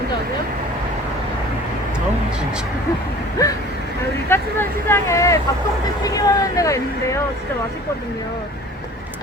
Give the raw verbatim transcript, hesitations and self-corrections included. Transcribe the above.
뭔지 아세요? 아, 진짜. 아, 여기 까치산 시장에 닭똥집 튀김하는 데가 있는데요. 진짜 맛있거든요.